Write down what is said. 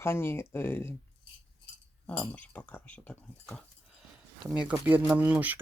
Kochani, a może pokażę tą jego biedną nóżkę.